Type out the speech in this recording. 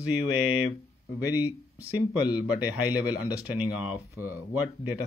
You a very simple but a high level understanding of what data